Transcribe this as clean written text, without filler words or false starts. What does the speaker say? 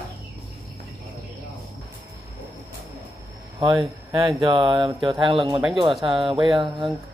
Thôi ha, giờ chờ than lần mình bán vô là sao quay.